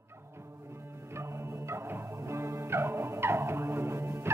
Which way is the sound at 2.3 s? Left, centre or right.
Right.